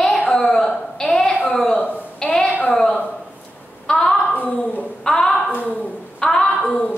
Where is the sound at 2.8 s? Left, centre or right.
Centre.